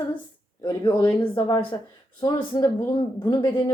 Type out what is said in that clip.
Öyle bir olayınız da varsa sonrasında bunun bedelini